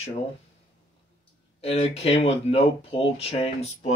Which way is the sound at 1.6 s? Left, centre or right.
Left.